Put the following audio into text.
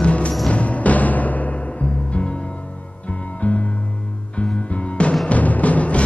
(no speech)